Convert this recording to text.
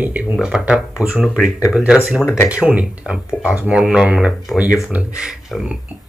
এবং ব্যাপারটা প্রচণ্ড প্রেডিক্টেবল। যারা সিনেমাটা দেখেও নি, মানে ইয়ে ফোনে।